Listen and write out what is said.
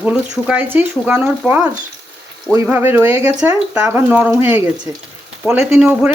হলুদ শুকাইছি, শুকানোর পর ওইভাবে রয়ে গেছে, তা আবার নরম হয়ে গেছে। পলিথিনেও ভরে।